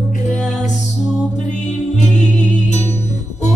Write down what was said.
Suprimir.